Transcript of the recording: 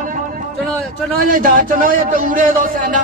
ကျွန်တော်ရဲ့ ဒါ ကျွန်တော်ရဲ့ တစ်ဦးတည်းသောဆန္ဒ။